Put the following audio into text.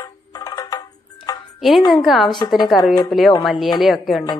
ഇനി നിങ്ങൾക്ക് ആവശ്യത്തിന് കറിവേപ്പിലയോ മല്ലിയിലയോ ഒക്കെ ഉണ്ടെങ്കിൽ